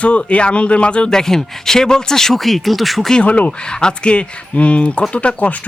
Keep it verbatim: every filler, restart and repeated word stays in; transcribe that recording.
এই আনন্দের মাঝেও দেখেন সে বলছে সুখী, কিন্তু সুখী হলেও আজকে উম, কতটা কষ্ট।